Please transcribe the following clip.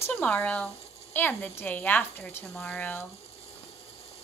Tomorrow and the day after tomorrow.